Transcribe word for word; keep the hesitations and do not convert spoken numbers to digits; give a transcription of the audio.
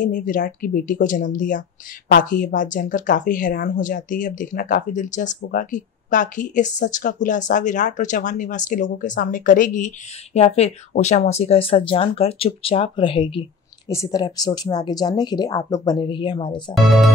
ने विराट की बेटी को जन्म दिया। पाखी ये बात जानकर काफ़ी हैरान हो जाती है। अब देखना काफ़ी दिलचस्प होगा कि पाखी इस सच का खुलासा विराट और चौहान निवास के लोगों के सामने करेगी या फिर उषा मौसी का इस सच जानकर चुपचाप रहेगी। इसी तरह एपिसोड्स में आगे जानने के लिए आप लोग बने रहिए हमारे साथ।